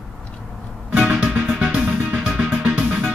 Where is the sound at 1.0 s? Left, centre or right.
Centre.